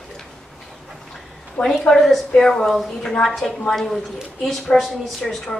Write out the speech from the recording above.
When you go to the spirit world, you do not take money with you. Each person needs to restore